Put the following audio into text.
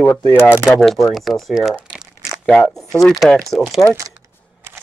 What the double brings us here. Got 3 packs, it looks like.